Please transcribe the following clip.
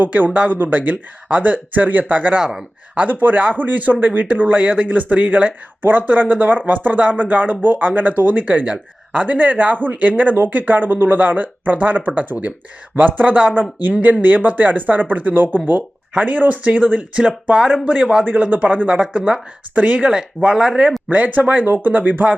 ഒക്കെ ഉണ്ടാകുന്നുണ്ടെങ്കിൽ അത് ചെറിയ തകരാറാണ്. അതിപ്പോൾ രാഹുൽ ഈശ്വറിന്റെ വീട്ടിലുള്ള ഏതെങ്കിലും സ്ത്രീകളെ പുറത്തിറങ്ങുന്നവർ വസ്ത്രധാരണം കാണുമ്പോൾ അങ്ങനെ തോന്നിക്കഴിഞ്ഞാൽ അതിനെ രാഹുൽ എങ്ങനെ നോക്കിക്കാണുമെന്നുള്ളതാണ് പ്രധാനപ്പെട്ട ചോദ്യം. വസ്ത്രധാരണം ഇന്ത്യൻ നിയമത്തെ അടിസ്ഥാനപ്പെടുത്തി നോക്കുമ്പോൾ ഹണി റോസ് ചെയ്തതിൽ ചില പാരമ്പര്യവാദികളെന്ന് പറഞ്ഞ് നടക്കുന്ന സ്ത്രീകളെ വളരെ മ്ലേച്ഛമായി നോക്കുന്ന വിഭാഗം.